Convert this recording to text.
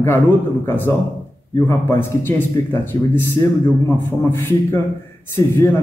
Garota do casal e o rapaz que tinha a expectativa de sê-lo, de alguma forma se vê na